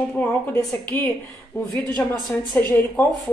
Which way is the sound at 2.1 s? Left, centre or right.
Left.